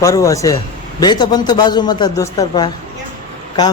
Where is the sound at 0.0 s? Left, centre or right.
Centre.